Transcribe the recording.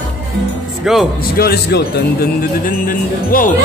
Let's go. Let's go, let's go. Dun, dun, dun, dun, dun, dun. Wow!